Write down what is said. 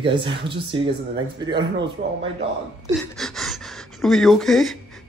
Guys, I'll just see you guys in the next video. I don't know what's wrong with my dog. Louis, you okay?